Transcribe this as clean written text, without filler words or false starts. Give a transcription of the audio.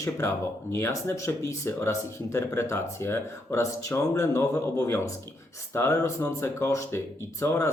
Się prawo, niejasne przepisy oraz ich interpretacje oraz ciągle nowe obowiązki, stale rosnące koszty i coraz